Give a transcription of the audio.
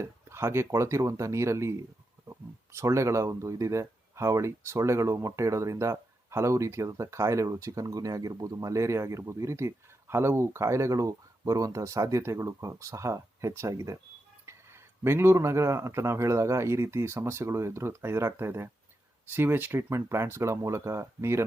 ಹಾಗೆ ಕೊಳೆತಿರುವಂಥ ನೀರಲ್ಲಿ ಸೊಳ್ಳೆಗಳ ಒಂದು ಇದಿದೆ ಹಾವಳಿ. ಸೊಳ್ಳೆಗಳು ಮೊಟ್ಟೆ ಇಡೋದ್ರಿಂದ ಹಲವು ರೀತಿಯಾದಂಥ ಕಾಯಿಲೆಗಳು, ಚಿಕನ್ ಗುನ್ಯಾ ಆಗಿರ್ಬೋದು, ಮಲೇರಿಯಾ ಆಗಿರ್ಬೋದು, ಈ ರೀತಿ ಹಲವು ಕಾಯಿಲೆಗಳು ಬರುವಂಥ ಸಾಧ್ಯತೆಗಳು ಸಹ ಹೆಚ್ಚಾಗಿದೆ. ಬೆಂಗಳೂರು ನಗರ ಅಂತ ನಾವು ಹೇಳಿದಾಗ ಈ ರೀತಿ ಸಮಸ್ಯೆಗಳು ಎದುರಾಗ್ತಾ ಇದೆ. ಸೀವೇಜ್ ಟ್ರೀಟ್ಮೆಂಟ್ ಪ್ಲ್ಯಾಂಟ್ಸ್ಗಳ ಮೂಲಕ ನೀರನ್ನು.